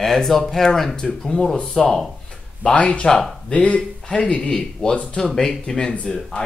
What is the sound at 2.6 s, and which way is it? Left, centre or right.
Speech, left.